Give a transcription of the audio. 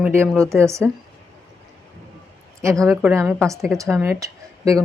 Medium লোতে আছে। এভাবে করে আমি 5 থেকে 6 মিনিট বেগুন।